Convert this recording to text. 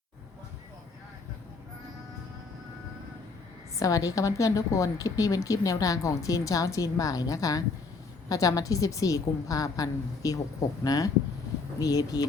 สวัสดีค่ะเพื่อนๆทุกคน คลิปนี้เป็นคลิปแนวทางของจีนเช้าจีนบ่ายนะคะ ประจำวันที่ 14 กุมภาพันธ์ ปี 66 นะ VIP.